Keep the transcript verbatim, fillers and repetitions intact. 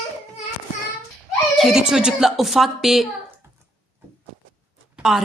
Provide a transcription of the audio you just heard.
Kedi çocukla ufak bir